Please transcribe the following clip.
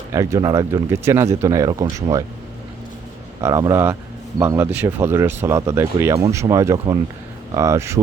একজন আরেকজনকে চেনা যেত না এরকম সময়। আর আমরা বাংলাদেশে ফজরের সালাত আদায় করি এমন সময় যখন।